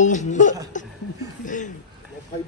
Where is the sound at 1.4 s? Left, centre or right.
Left.